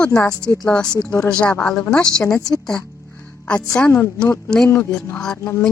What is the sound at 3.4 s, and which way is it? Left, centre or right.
Speech, centre.